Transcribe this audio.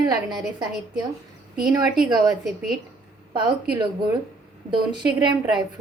लागणारे साहित्य: 3 वाटी गव्हाचे पीठ, पाव किलो गूळ, 200 ग्रॅम.